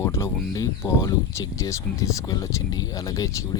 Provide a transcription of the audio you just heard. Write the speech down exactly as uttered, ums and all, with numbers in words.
పూటలో ఉండి పాలు చెక్ చేసుకుని తీసుకువెళ్ళొచ్చండి. అలాగే.